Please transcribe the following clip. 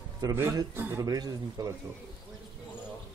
To dobrý řezník, ale co?